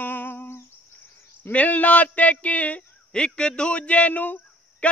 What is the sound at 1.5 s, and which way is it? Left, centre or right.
A man's voice, left.